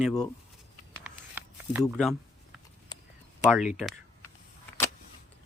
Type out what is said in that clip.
নেব 2 গ্রাম per litre.